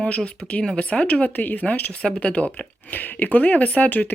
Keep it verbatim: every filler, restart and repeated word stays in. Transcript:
Можу спокійно висаджувати і знаю, що все буде добре. І коли я висаджую